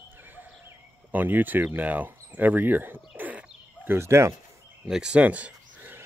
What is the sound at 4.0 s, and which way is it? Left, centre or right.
Speech, right.